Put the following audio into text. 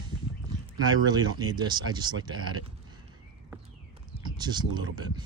And I really don't need this. I just like to add it just a little bit.